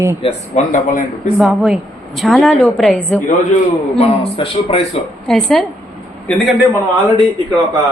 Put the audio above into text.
Yes, ₹199. బాబోయ్, చాలా లో ప్రైస్. ఈ రోజు మనం స్పెషల్ ప్రైస్ లో సార్. ఎందుకంటే మనం ఆల్రెడీ ఇక్కడ ఒక